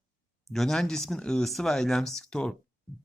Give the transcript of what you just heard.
Dönen cismin I'sı ve eylemsizlik torku.